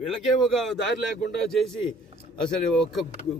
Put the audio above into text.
వీళ్ళకే ఒక దారి లేకుండా చేసి అసలు ఒక్క.